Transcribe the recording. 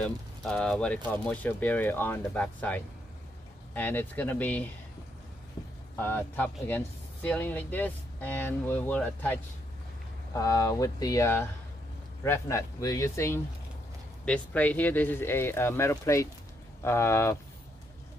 What they call moisture barrier on the back side, and it's gonna be top against ceiling like this, and we will attach with the ref nut. We're using this plate here. This is a metal plate.